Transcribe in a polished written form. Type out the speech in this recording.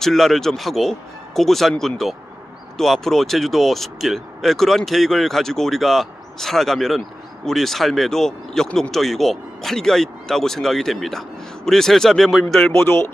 전라를 좀 하고 고고산 군도 또 앞으로 제주도 숲길, 그러한 계획을 가지고 우리가 살아가면은 우리 삶에도 역동적이고 활기가 있다고 생각이 됩니다. 우리 셀사 멤버님들 모두.